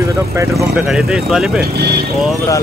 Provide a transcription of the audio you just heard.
तो petrol pump पे खड़े थे इस वाले पे, और।